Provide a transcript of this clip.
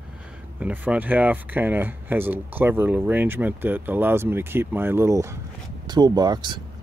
And the front half kind of has a clever arrangement that allows me to keep my little toolbox.